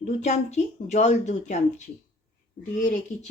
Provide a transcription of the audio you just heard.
2 চামচি, জল 2 চামচি দিয়ে রেখেছি।